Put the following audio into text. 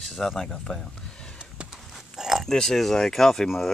I think I found. This is a coffee mug.